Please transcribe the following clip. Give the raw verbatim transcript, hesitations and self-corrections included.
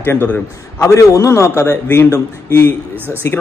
തുടരും. അവർ ഒന്നും നോക്കാതെ വീണ്ടും ഈ സീക്രട്ട്.